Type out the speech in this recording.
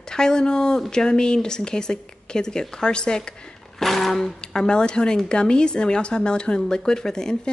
Tylenol, Dramamine, just in case the kids get car sick. Our melatonin gummies, and then we also have melatonin liquid for the infant.